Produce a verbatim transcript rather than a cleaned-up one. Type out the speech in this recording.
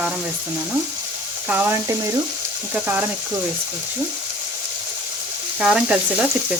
కారం వేస్తున్నాను. కావాలంటే మీరు ఇంకా కారం ఎక్కువ వేసుకోవచ్చు. కారం కలిసేలా తిప్పేసుకో.